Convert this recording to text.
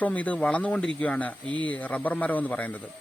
ഇത് വളർന്നുകൊണ്ടിരിക്കുകയാണ് ഈ റബ്ബർ മരം എന്ന് പറയുന്നത്.